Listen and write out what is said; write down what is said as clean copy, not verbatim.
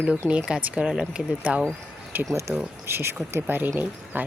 লোক নিয়ে কাজ করালাম, কিন্তু তাও ঠিকমতো শেষ করতে পারিনি। আর